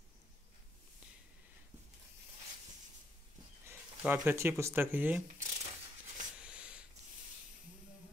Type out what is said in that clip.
काफ़ी अच्छी पुस्तक है ये।